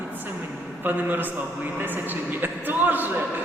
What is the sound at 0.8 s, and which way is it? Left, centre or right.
A man's voice, right.